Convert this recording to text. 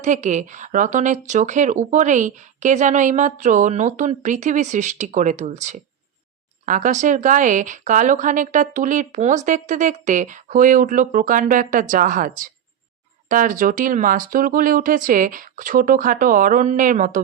থেকে রতনের চোখের উপরেই কে যেন এইমাত্র নতুন পৃথিবী সৃষ্টি করে তুলছে। আকাশের গায়ে কালো খানিকটা তুলির পোঁচ দেখতে দেখতে হয়ে উঠল প্রকাণ্ড একটা জাহাজ। তার জটিল মাস্তুলগুলি উঠেছে ছোটোখাটো অরণ্যের মতো।